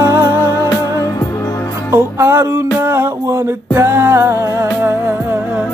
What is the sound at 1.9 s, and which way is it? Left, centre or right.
Music, right.